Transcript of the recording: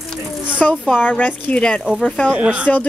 So far, rescued at Overfelt. We're still